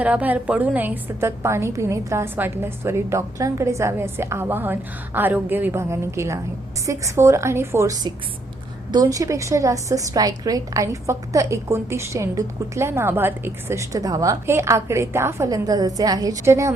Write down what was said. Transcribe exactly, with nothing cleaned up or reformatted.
घराबाहेर पडू नये, सतत पाणी पिणे, त्रास वाटल्यास त्वरित डॉक्टरांकडे जावे असे आवाहन आरोग्य विभागाने केलं आहे. सिक्स फोर आणि फोर सिक्स, दोनशेपेक्षा जास्त स्ट्राईक रेट आणि फक्त एकोणतीस चेंडूत कुठल्या नाबाद एकसष्ट धावा, हे आकडे त्या फलंदाजाचे आहेत ज्याने.